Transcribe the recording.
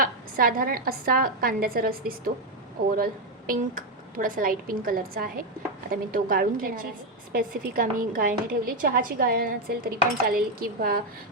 साधारण असा कांद्याचा रस दिसतो. ओव्हरऑल पिंक, थोडासा लाईट पिंक कलरचा आहे. आता मी तो गाळून घेणार आहे. स्पेसिफिक आम्ही गाळणी ठेवली. चहाची गाळण असेल तरी पण चालेल किंवा.